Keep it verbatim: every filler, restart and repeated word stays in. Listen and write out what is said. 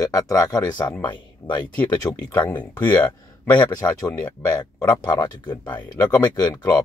อัตราค่าโดยสารใหม่ในที่ประชุมอีกครั้งหนึ่งเพื่อไม่ให้ประชาชนเนี่ยแบกรับภาระจนเกินไปแล้วก็ไม่เกินกรอบ